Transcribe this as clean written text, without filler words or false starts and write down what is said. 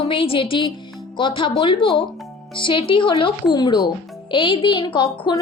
প্রথমেই যেটি কথা বলবো সেটি হলো কুমড়ো। এই দিন কখনো।